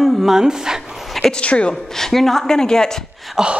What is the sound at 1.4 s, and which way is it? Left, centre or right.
Speech, left.